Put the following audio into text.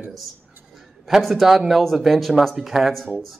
Perhaps the Dardanelles adventure must be cancelled.